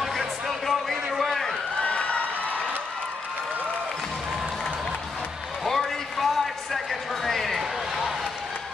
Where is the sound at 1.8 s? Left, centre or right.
Left.